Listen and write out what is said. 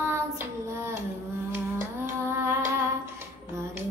சொல்லவா.